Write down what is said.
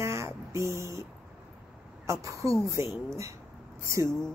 Not be approving to